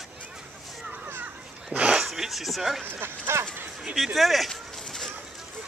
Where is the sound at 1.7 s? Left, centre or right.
Right.